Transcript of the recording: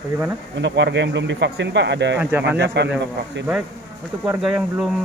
Bagaimana? Untuk warga yang belum divaksin, Pak, ada ajakannya seperti apa, Pak? Vaksin? Baik, untuk warga yang belum